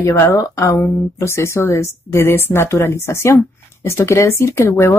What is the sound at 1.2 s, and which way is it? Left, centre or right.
Speech, left.